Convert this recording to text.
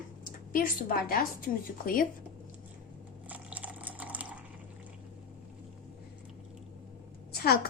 Bir su bardağı sütümüzü koyup.